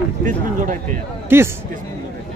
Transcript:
30 पण जोड आहे ते. 30.